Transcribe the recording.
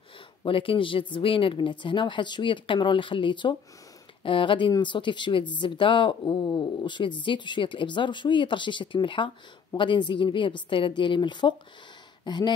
ولكن جات زوينة البنات. هنا واحد شوية القمرون اللي خليته، غادي نصوتي في شوية الزبدة وشوية الزيت وشوية الابزار وشوية رشيشه الملحة، وغادي نزين به البسطيلات ديالي من الفوق. هنا.